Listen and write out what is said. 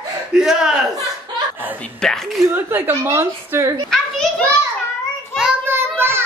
Yes! I'll be back. You look like a monster. After you take a shower,